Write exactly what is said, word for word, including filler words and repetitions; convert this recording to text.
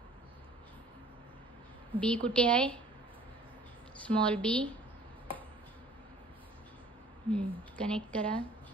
B कुठे आहे? Small B. Connect करा.